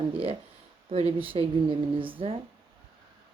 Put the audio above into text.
Diye böyle bir şey gündeminizde.